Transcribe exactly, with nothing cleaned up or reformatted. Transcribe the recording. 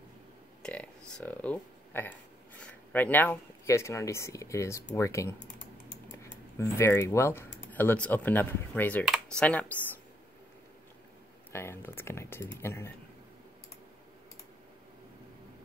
Okay, so, okay. Right now, you guys can already see it is working very well. Uh, let's open up Razer Synapse, and let's connect to the internet.